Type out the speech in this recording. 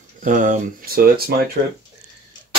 So that's my trip.